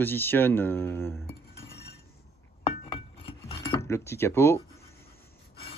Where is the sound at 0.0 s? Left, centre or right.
Centre.